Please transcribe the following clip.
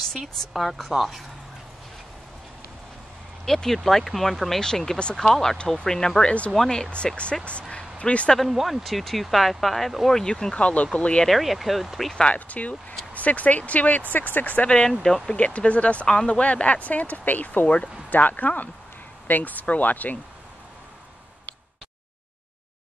Seats are cloth. If you'd like more information, give us a call. Our toll-free number is 1-866-371-2255, or you can call locally at area code 352-682-8667. And don't forget to visit us on the web at santafeford.com. Thanks for watching.